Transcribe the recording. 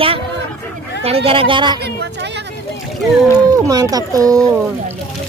Ya, cari gara-gara. Mantap tuh.